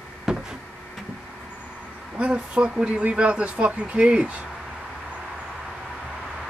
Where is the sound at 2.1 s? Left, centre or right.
Right.